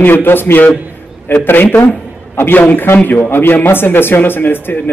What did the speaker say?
Año 2030 había un cambio, había más inversiones en